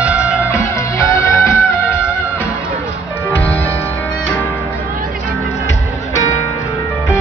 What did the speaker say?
(no speech)